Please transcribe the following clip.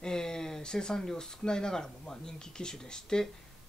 生産量少ないながらも人気機種でして、